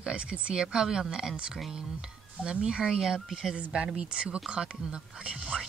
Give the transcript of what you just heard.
You guys could see it probably on the end screen. Let me hurry up because it's about to be 2 o'clock in the fucking morning.